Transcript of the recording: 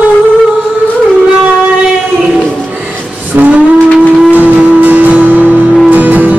Night through.